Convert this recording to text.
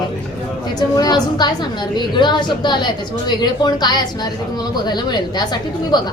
त्याच्यामुळे अजून काय सांगणार, वेगळं हा शब्द आलाय, त्याच्यामुळे वेगळेपण काय असणार आहे ते तुम्हाला बघायला मिळेल, त्यासाठी तुम्ही बघा.